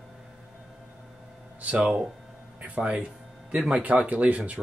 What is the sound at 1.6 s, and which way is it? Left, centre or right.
Speech, right.